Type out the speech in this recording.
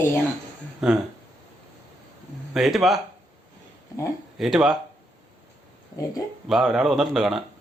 ചെയ്യണം. ആ, ഏറ്റു വാ. ഏ? ഏറ്റു വാ. ഏറ്റ്. വാ, ഒരാൾ വന്നിട്ടുണ്ട് കാണാൻ.